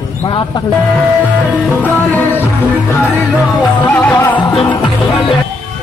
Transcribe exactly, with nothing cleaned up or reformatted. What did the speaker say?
भाई।